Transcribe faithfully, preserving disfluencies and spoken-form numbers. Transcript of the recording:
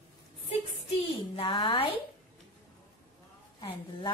sixty-nine, and the